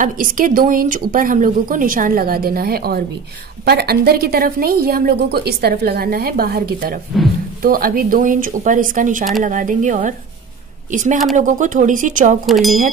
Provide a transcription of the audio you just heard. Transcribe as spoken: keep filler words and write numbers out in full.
अब इसके दो इंच ऊपर हम लोगों को निशान लगा देना है और भी, पर अंदर की तरफ नहीं, ये हम लोगों को इस तरफ लगाना है, बाहर की तरफ। तो अभी दो इंच ऊपर इसका निशान लगा देंगे और इसमें हम लोगों को थोड़ी सी चौक खोलनी है।